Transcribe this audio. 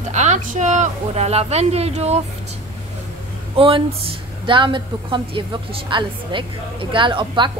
Arche oder Lavendelduft. Und damit bekommt ihr wirklich alles weg. Egal ob Back-